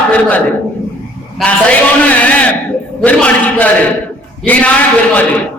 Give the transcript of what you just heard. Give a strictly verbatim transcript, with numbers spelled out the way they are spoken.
பெருமை அது. நான் சைவம்னு பெருமை அடிச்சுக்கூடாது, வீணான பெருமை அது.